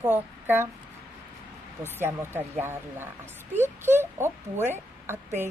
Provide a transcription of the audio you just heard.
Cocca. Possiamo tagliarla a spicchi oppure a